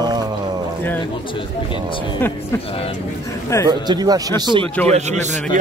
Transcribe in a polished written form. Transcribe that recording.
Yeah. We want to begin to. But did you actually see? That's all the joys of living in a